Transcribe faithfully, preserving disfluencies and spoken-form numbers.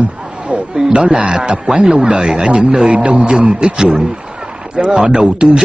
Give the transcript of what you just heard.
Đó là tập quán lâu đời ở những nơi đông dân ít ruộng. Họ đầu tư.